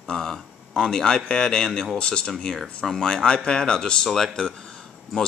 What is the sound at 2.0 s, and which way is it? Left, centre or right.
Speech, left.